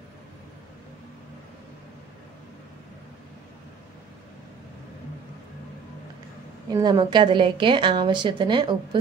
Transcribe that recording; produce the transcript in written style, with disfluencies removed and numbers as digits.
ഇനി നമുക്കതിലേക്ക് ആവശ്യത്തിന് ഉപ്പ്